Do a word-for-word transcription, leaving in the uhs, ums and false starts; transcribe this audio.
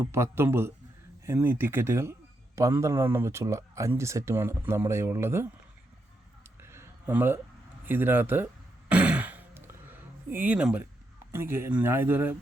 പത്തൊമ്പത് എന്നീ ടിക്കറ്റുകൾ പന്ത്രണ്ടെണ്ണം വെച്ചുള്ള അഞ്ച് സെറ്റുമാണ് നമ്മുടെ ഉള്ളത്. നമ്മൾ ഇതിനകത്ത് ഈ നമ്പർ എനിക്ക് ഞാൻ ഇതുവരെ.